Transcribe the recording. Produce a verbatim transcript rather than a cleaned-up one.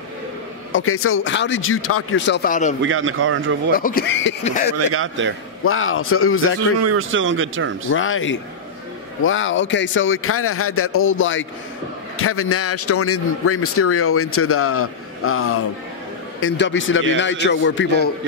Okay, so how did you talk yourself out of... We got in the car and drove away. Okay. Before they got there. Wow, so it was that crazy? This was when we were still on good terms. Right. Wow, okay, so it kind of had that old, like, Kevin Nash throwing in Rey Mysterio into the, uh, in W C W Yeah, Nitro where people... Yeah,